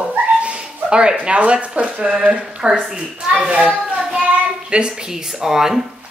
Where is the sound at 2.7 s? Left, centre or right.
Centre.